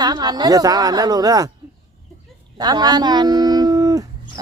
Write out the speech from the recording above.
สามอัน อย่าสามอันนะลูกเด้อ สามอัน